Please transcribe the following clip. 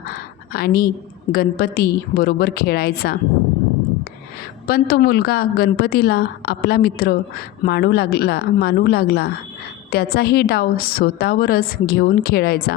आणि गणपती बरोबर खेळायचा. पण तो मुलगा गणपतीला आपला मित्र मानू लागला. त्याचाही डाव स्वतःवरच घेऊन खेळायचा.